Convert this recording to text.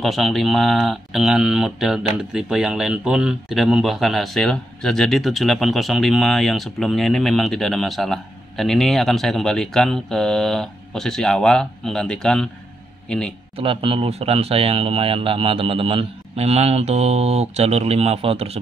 05 dengan model dan tipe yang lain pun tidak membuahkan hasil. Bisa jadi 7805 yang sebelumnya ini memang tidak ada masalah. Dan ini akan saya kembalikan ke posisi awal menggantikan ini. Setelah penelusuran saya yang lumayan lama teman-teman, memang untuk jalur 5 volt tersebut